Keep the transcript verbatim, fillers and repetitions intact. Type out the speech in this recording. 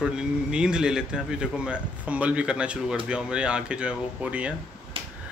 थोड़ी नींद ले लेते हैं। अभी देखो मैं फंबल भी करना शुरू कर दिया हूँ, मेरी आंखें जो है वो हो रही हैं।